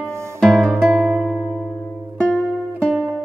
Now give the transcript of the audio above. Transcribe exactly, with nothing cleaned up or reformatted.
(no speech)